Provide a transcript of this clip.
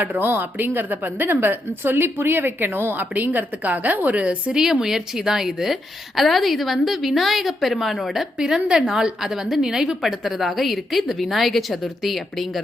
அப்படிங்கறத வந்து நம்ம சொல்லி புரிய வைக்கணும் அப்படிங்கறதுக்காக ஒரு சிறிய முயற்சி தான் இது. அதாவது இது வந்து விநாயக பெருமானோட பிறந்த நாள், அதை வந்து நினைவுபடுத்துறதாக இருக்கு இந்த விநாயக சதுர்த்தி அப்படிங்கிறது.